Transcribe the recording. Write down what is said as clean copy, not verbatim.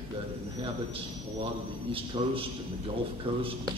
that inhabits a lot of the East Coast and the Gulf Coast and